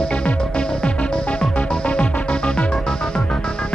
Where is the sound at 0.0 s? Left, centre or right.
Left.